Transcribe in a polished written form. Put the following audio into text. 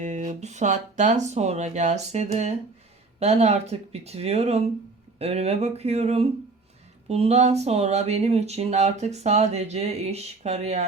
Bu saatten sonra gelse de ben artık bitiriyorum. Önüme bakıyorum. Bundan sonra benim için artık sadece iş, kariyer.